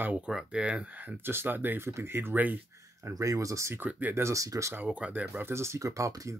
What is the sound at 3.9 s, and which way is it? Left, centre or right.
Speech, right.